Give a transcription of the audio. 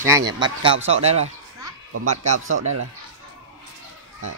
ញ៉ាញបាត់កោបសក់ដែរបំបត្តិកោបសក់ដែរ។